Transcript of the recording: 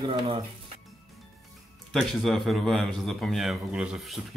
Grana. Tak się zaaferowałem, że zapomniałem w ogóle, że w szybkim